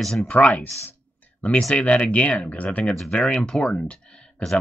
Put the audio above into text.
In price. Let me say that again because I think it's very important, because I